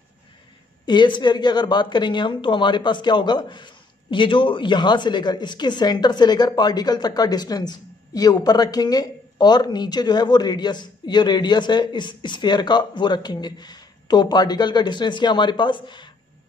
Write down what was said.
ए sphere की अगर बात करेंगे हम तो हमारे पास क्या होगा, ये जो यहाँ से लेकर इसके सेंटर से लेकर पार्टिकल तक का डिस्टेंस ये ऊपर रखेंगे और नीचे जो है वो रेडियस, ये रेडियस है इस स्फीयर का वो रखेंगे। तो पार्टिकल का डिस्टेंस क्या हमारे पास?